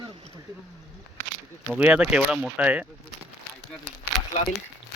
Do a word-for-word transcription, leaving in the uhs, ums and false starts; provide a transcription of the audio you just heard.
बघूया आता केवढा मोठा आहे.